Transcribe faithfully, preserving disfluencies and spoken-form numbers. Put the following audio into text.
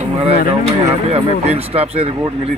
हमारे गांव में यहाँ पे हमें फील्ड स्टाफ से रिपोर्ट मिली।